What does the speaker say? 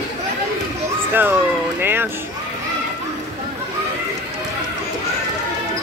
Let's go, Nash.